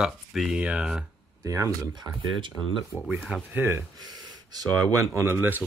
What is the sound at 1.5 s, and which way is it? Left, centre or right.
Speech, right.